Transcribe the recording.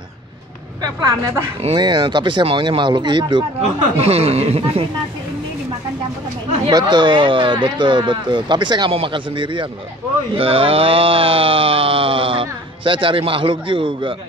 Kayak planet. Iya, tapi saya maunya makhluk hidup. Nanti nasi ini dimakan campur sama ini. Betul, betul, betul. Tapi saya nggak mau makan sendirian loh. Oh iya. Nah, saya cari makhluk juga.